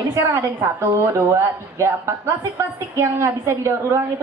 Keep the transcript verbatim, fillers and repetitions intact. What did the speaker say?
Ini sekarang ada di satu, dua, tiga, empat plastik-plastik yang nggak bisa didaur ulang itu.